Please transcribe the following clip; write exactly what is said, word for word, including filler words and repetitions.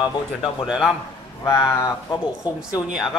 Bộ chuyển động một không năm và có bộ khung siêu nhẹ.